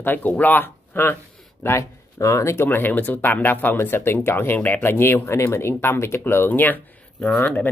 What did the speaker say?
Tới củ loa ha. Đây, đó, nói chung là hàng mình sưu tầm đa phần mình sẽ tuyển chọn hàng đẹp là nhiều, anh em mình yên tâm về chất lượng nha. Đó, để mình.